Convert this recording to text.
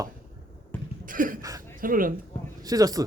잘 어울렸는데? Scissors.